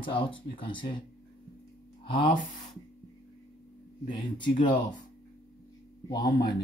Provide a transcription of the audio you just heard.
Out, we can say half the integral of 1 minus.